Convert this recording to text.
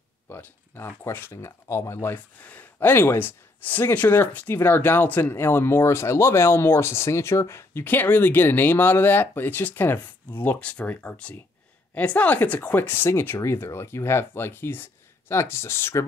But now I'm questioning all my life. Anyways, signature there from Stephen R. Donaldson and Alan Morris. I love Alan Morris' signature. You can't really get a name out of that, but it just kind of looks very artsy. And it's not like it's a quick signature either. Like you have, like he's, it's not like just a scribble.